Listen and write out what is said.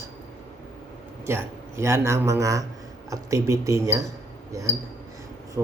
Yan. Yan ang mga activity niya. Yan.